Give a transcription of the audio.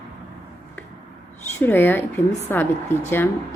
Şuraya ipimi sabitleyeceğim.